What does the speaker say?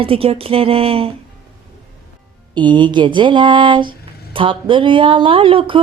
Göklere. İyi geceler. Tatlı rüyalar lokum.